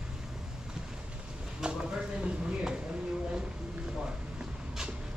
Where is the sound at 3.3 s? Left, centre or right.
Centre.